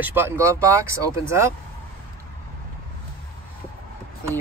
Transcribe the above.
Push button glove box opens up. Plenty